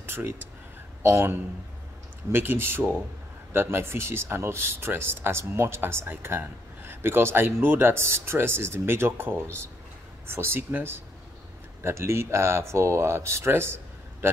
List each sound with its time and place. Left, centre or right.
0.0 s speech: right
2.3 s speech: right